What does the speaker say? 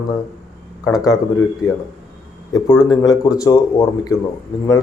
കണക്കാക്കുന്നൊരു വ്യക്തിയാണ്. എപ്പോഴും നിങ്ങളെക്കുറിച്ച് ഓർമ്മിക്കുന്നു. നിങ്ങൾ.